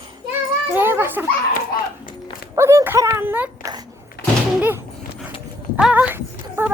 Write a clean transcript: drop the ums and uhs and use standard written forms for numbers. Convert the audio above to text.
Ve başla. Bugün karanlık. Şimdi baba.